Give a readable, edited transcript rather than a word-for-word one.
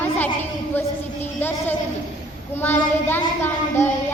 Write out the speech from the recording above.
साठी उपस्थिती दर्शविली. कुमार वेदांत कांडळ.